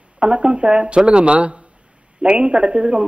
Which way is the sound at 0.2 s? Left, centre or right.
Right.